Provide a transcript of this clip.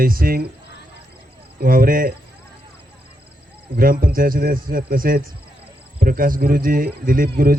जयसिंग वावरे ग्रामपंचायत सदस्य, तसेच प्रकाश गुरुजी, दिलीप गुरुजी.